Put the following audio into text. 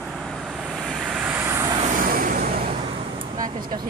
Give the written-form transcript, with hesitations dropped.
Marcus got